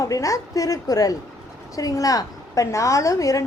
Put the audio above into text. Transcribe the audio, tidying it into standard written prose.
அப்படின்னா திருக்குறள். சரிங்களா? இப்போ 4 2.